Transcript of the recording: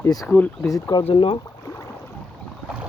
School visit করার জন্য।